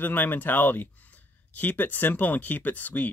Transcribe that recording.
Been my mentality. Keep it simple and keep it sweet.